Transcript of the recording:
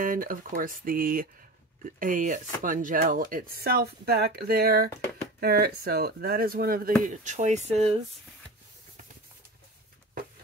And of course the a Spongelle itself back there. So that is one of the choices.